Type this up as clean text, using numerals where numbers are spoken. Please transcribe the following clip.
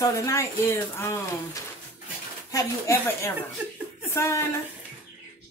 So tonight is, have you ever, ever? Son.